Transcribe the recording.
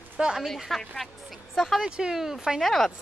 So, I mean, I started practicing. So how did you find out about the